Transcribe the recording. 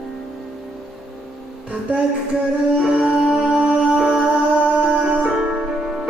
叩くから。